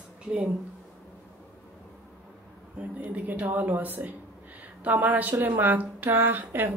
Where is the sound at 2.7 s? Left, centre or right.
Right.